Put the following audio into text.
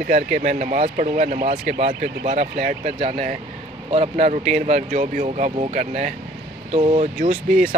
करके मैं नमाज़ पढ़ूँगा। नमाज़ के बाद फिर दोबारा फ्लैट पर जाना है और अपना रूटीन वर्क जो भी होगा वो करना है। तो जूस भी।